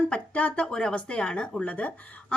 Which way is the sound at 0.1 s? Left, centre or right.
Left.